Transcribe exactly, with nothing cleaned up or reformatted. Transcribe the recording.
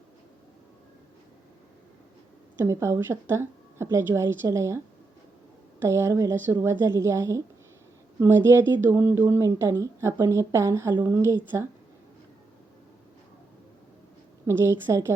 तुम्ही पाहू शकता आपल्या ज्वारीच्या लया तयार व्हायला सुरुवात झालेली आहे. मध्ये आधी दोन दोन मिनिटांनी आपण हे पॅन हलवून घ्यायचा, म्हणजे एकसारख्या.